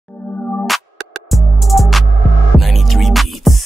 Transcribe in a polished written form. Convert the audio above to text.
93 Beats.